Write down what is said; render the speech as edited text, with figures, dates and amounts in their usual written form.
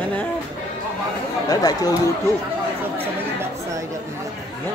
ណាទៅដាក់ចូល YouTube។ សុំខ្ញុំដាក់ផ្សាយដាក់។